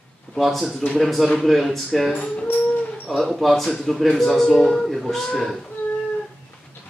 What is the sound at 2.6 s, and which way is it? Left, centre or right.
Dog, left.